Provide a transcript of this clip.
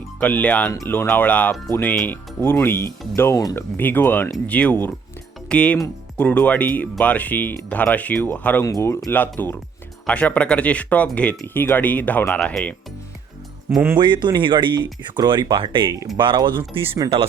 कल्याण, लोणावळा, पुणे, उरुळी, दौंड, भिगवण, जेऊर, केम, कुर्डुवाडी, बार्शी, धाराशिव, हरंगुळ, लातूर अशा प्रकारचे स्टॉप घेत ही गाडी धावणार आहे. मुंबईतून ही गाडी शुक्रवारी पहाटे 12 वाजून 30 मिनिटाला.